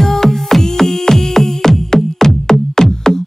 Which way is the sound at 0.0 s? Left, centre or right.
Centre.